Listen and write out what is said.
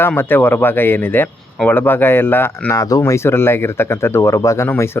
ಮತ್ತು ಹೊರಭಾಗ ಏನಿದೆ, ಒಳಭಾಗ ಎಲ್ಲ ಅದು ಮೈಸೂರಲ್ಲೇ ಆಗಿರ್ತಕ್ಕಂಥದ್ದು, ಹೊರಭಾಗನೂ ಮೈಸೂರು.